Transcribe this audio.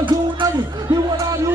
Nani mi wonani.